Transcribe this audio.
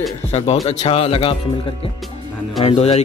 Sir बहुत अच्छा लगा आपसे मिल करके। धन्यवाद।